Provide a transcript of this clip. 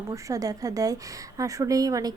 সমস্যা দেখা দেয়। আসলেই মানে।